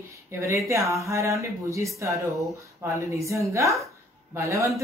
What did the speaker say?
ఎవరైతే ఆహారాన్ని భుజిస్తారో వాళ్ళు నిజంగా బలవంతులు.